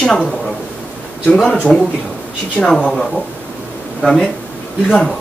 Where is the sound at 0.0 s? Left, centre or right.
Centre.